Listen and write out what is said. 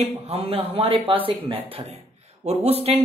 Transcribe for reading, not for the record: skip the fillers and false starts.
हमारे पास एक मेथड है और वो